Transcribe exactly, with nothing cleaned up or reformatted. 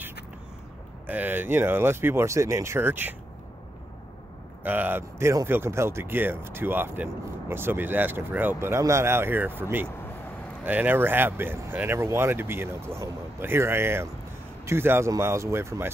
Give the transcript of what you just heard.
Uh, you know, unless people are sitting in church, uh, they don't feel compelled to give too often when somebody's asking for help. But I'm not out here for me. I never have been. I never wanted to be in Oklahoma, but here I am, two thousand miles away from my